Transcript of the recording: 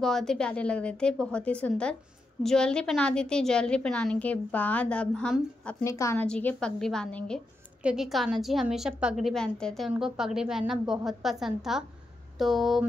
बहुत ही प्यारे लग रहे थे, बहुत ही सुंदर। ज्वेलरी पहना दी थी। ज्वेलरी पहनाने के बाद अब हम अपने कान्हा जी के पगड़ी बांधेंगे, क्योंकि कान्हा जी हमेशा पगड़ी पहनते थे, उनको पगड़ी पहनना बहुत पसंद था। तो।